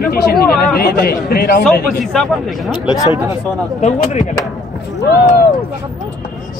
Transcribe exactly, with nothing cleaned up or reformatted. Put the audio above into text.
درې درې درې راونډ. لږ سایډ. ته ودرېږه.